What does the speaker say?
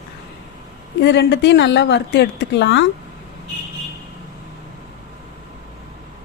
இது ரெண்டுத்தையும் நல்லா வறுத்து எடுத்துக்கலாம்.